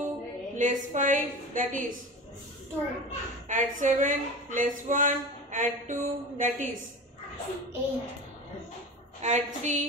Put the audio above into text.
Less 5, that is 2. Add 7 less 1, add 2, that is 8. Add 3.